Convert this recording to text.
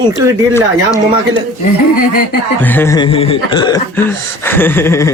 എനിക്ക് കിട്ടിയില്ല, ഞാൻ അമ്മമാക്കില്ല.